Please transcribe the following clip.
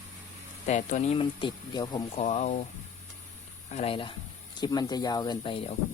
แต่ตัวนี้มันติด เดี๋ยวผมขอเอา อะไรล่ะ คลิปมันจะยาวเกินไปเดี๋ยว